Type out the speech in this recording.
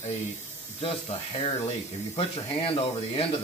Just a hair leak. If you put your hand over the end of